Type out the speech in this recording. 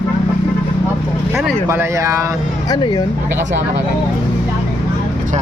Ano yun? Palaya. Ano yun? Kakasama kami.